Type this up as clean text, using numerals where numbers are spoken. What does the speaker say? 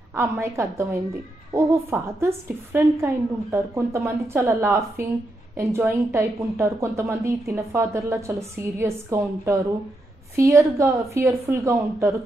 ఆ అమ్మాయికి అర్థమైంది, ఓహో fathers different kind ఉంటారు, కొంతమంది చాలా laughing enjoying type ఉంటారు, కొంతమంది తిన ఫాదర్లా చాలా సీరియస్గా ఉంటారు, ఫియర్ఫుల్గా ఉంటారు.